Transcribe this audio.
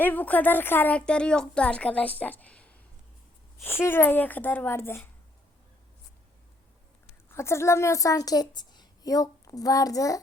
Ve bu kadar karakteri yoktu arkadaşlar. Şuraya kadar vardı. Hatırlamıyorsam Cat yok vardı.